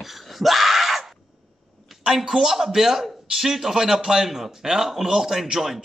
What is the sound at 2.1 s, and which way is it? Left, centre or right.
A man's voice, centre.